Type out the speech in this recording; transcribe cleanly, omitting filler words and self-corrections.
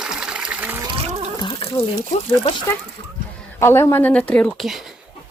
Так, хвилинку, вибачте. Але в мене не три руки.